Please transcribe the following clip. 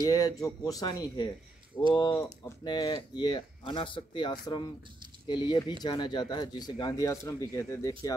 ये जो कौसानी है वो अपने ये अनासक्ति आश्रम के लिए भी जाना जाता है, जिसे गांधी आश्रम भी कहते हैं। देखिए।